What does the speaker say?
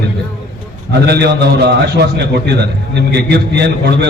ಅದರಲ್ಲಿ ಒಂದು ಅವರು ಆಶ್ವಾಸನೆ ಕೊಟ್ಟಿದ್ದಾರೆ, ನಿಮಗೆ ಗಿಫ್ಟ್ ಏನು ಕೊಡಬೇಕು.